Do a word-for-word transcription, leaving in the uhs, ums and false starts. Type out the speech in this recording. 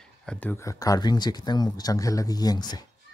ꯑꯗꯨꯒ ꯀꯥꯔꯚꯤꯡꯁꯦ ꯈꯤꯇꯪ ꯑꯃꯨꯛ ꯆꯪꯁꯤꯜꯂꯒ ꯌꯦꯡꯁꯦ꯫